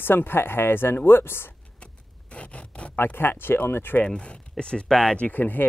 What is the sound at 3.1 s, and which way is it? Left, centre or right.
Speech, left.